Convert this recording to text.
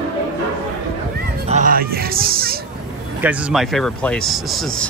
Ah, yes. Guys, this is my favorite place. This is